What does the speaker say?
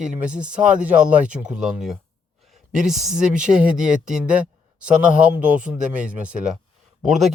Kelimesi sadece Allah için kullanılıyor. Birisi size bir şey hediye ettiğinde sana hamdolsun demeyiz mesela. Buradaki